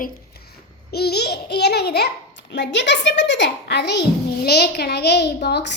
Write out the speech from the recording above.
ಇಲ್ಲಿ ಏನಾಗಿದೆ, ಮಧ್ಯಕ್ಕಷ್ಟೇ ಬಂದಿದೆ, ಆದರೆ ಈ ಮೇಲೆ ಕೆಳಗೆ ಈ ಬಾಕ್ಸ್.